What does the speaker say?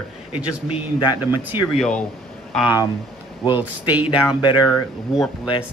It just means that the material will stay down better, warp less.